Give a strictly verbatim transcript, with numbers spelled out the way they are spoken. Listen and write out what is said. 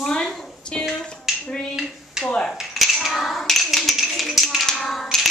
One, two, three, four.